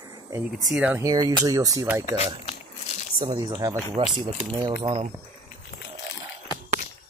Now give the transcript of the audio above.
And you can see down here, usually you'll see like some of these will have like rusty looking nails on them.